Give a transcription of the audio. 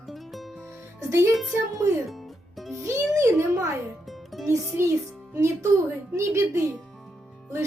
Здається, мир, війни немає, ні сліз, ні туги, ні біди.